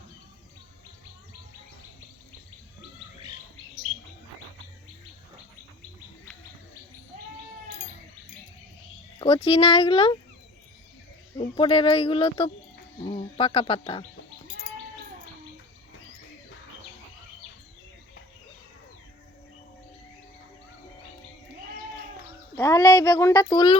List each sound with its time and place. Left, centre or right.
9.1 s speech: left
11.3 s speech: left
22.5 s speech: centre